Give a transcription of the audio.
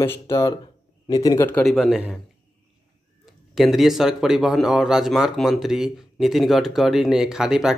Mister Nitin Gadkari बने हैं। केंद्रीय सड़क परिवहन और राजमार्ग मंत्री नितिन गडकरी ने खादी।